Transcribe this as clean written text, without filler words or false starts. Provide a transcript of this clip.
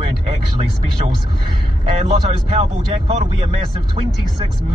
Weren't actually specials. And Lotto's Powerball jackpot will be a massive 26